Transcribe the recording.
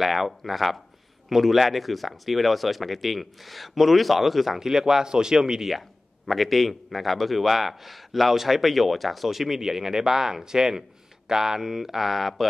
แล้วนะครับโมดูลแรกนี่คือสั่งที่เรียกว่า Search Marketing โมดูลที่ 2 ก็คือสั่งที่เรียกว่า Social Media Marketing นะครับก็คือว่าเราใช้ประโยชน์จากโซเชียลมีเดียยังไงได้บ้าง เช่น การ เปิด